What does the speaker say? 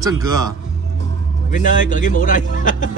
Chân cửa. Vinh ơi, cởi cái mũ này.